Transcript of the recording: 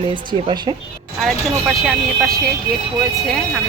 এসেছি এপাশে, আর একজন ওপাশে, আমি এপাশে। গেট পড়েছে, আমি।